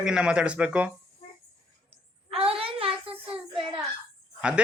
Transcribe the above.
ನಿನ್ನ ಮಾತಾಡಿಸ್ಬೇಕು? ಅವರೇನ್ ಮಾತಾಡ್ಸೋದು ಬೇಡ. ಅದೇ.